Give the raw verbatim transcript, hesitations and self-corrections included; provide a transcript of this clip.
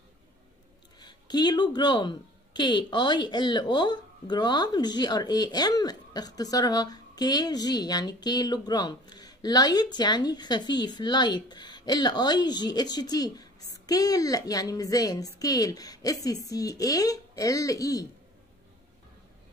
Kilogram، K I L O gram، G R A M، اختصارها K G يعني كيلو جرام. Light يعني خفيف، light، L I G H T. Scale يعني ميزان، scale، S C A L E.